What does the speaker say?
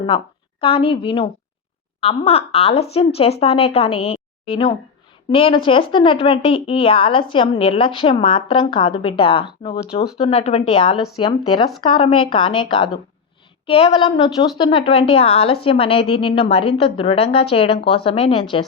ఉన్నావు. కానీ విను, అమ్మ ఆలస్యం చేస్తానే కానీ విను, నేను చేస్తున్నటువంటి ఈ ఆలస్యం నిర్లక్ష్యం మాత్రం కాదు బిడ్డ. నువ్వు చూస్తున్నటువంటి ఆలస్యం తిరస్కారమే కానే కాదు. కేవలం నువ్వు చూస్తున్నటువంటి ఆ ఆలస్యం అనేది నిన్ను మరింత దృఢంగా చేయడం కోసమే నేను చేస్తున్నాను.